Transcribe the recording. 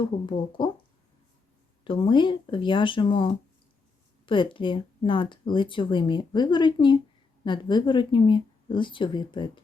Боку, то ми в'яжемо петлі над лицьовими виворотні, над виворотніми лицьові петлі.